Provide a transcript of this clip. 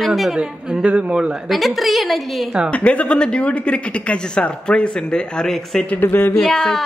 വന്നത് എന്റേത് മുകളിലാ. ഗൈസ്, അപ്പൊ ഡ്യൂട്ടിക്ക് ഒരു കിട്ടിക്കാച്ച് സർപ്രൈസ് ഉണ്ട്. Are you excited baby?